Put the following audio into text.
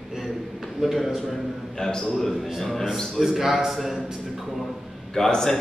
And look at us right now. Absolutely, man. So Absolutely. It's God sent to the core. God sent.